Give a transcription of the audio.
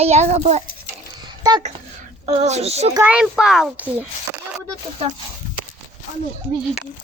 Я забыла. Так, шукаємо палки. Я буду тут. А ну, видите.